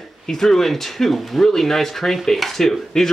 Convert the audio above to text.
He threw in two really nice crankbaits too. These